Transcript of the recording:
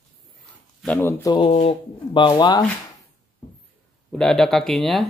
Dan untuk bawah udah ada kakinya.